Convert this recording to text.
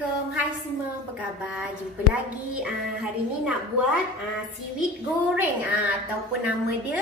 Hai semua, apa khabar? Jumpa lagi. Hari ni nak buat seaweed goreng ataupun nama dia.